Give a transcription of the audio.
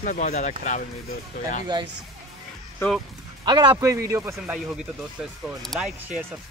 बहुत ज़्यादा ख़राब है मेरे दोस्तों यार। Thank you guys. तो अगर आपको ये वीडियो पसंद आई होगी तो दोस्तों इसको like, share, subscribe.